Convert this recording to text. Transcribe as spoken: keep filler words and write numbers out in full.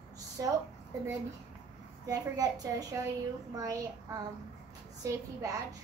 So, and then did I forget to show you my um, safety badge?